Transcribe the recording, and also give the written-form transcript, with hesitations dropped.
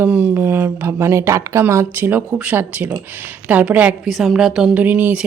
মানে টাটকা মাছ ছিল, খুব স্বাদ ছিল। তারপরে এক পিস আমরা তন্দুরি নিয়েছি।